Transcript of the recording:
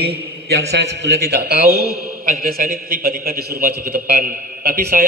Yang saya sebelumnya tidak tahu, akhirnya saya ini tiba-tiba disuruh maju ke depan. Tapi saya